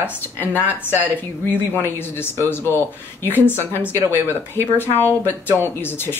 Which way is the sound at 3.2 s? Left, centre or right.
Left.